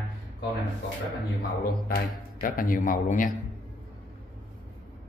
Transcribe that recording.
Con này mình còn rất là nhiều màu luôn, đây rất là nhiều màu luôn nha.